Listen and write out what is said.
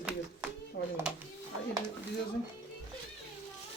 ঠিক আছে।